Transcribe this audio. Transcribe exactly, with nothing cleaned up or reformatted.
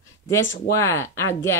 That's why I got.